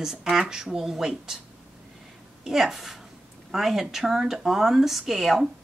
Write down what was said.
His actual weight. If I had turned on the scale